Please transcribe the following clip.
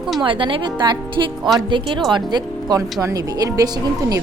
ময়দা নেবে তার ঠিক অর্ধেকেরও অর্ধেক কর্নফ্লাওয়ার নেবে, এর বেশি কিন্তু নেবে।